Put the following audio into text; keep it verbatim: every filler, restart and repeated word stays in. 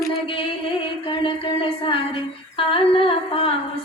गेले कणकण सारे, आला पाऊस.